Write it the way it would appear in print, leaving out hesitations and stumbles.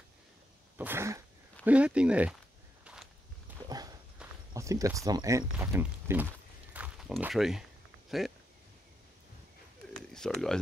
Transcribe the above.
But look at that thing there. I think that's some ant fucking thing on the tree. See it? Sorry guys.